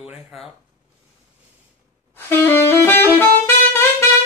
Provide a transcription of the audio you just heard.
ดูนะครับ